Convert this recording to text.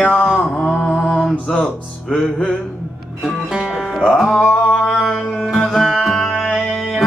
Arms of.